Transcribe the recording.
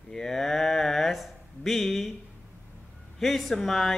Yes. B. He's my